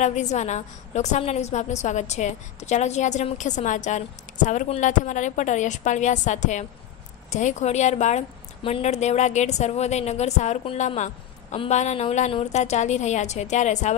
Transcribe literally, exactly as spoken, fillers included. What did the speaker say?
રિઝવાના લોકસામના ન્યૂઝમાં આપનું સ્વાગત છે. તો ચાલો જોઈએ આજના મુખ્ય સમાચાર સાવરકુંડલાથી અમારા રિપોર્ટર યશપાલ વ્યાસ સાથે. જય ખોડિયાર બાળ મંડળ, દેવડા ગેટ, સર્વોદય નગર, સાવરકુંડલામાં અંબાના નવલા નોરતા ચાલી રહ્યા છે, ત્યારે સાવર.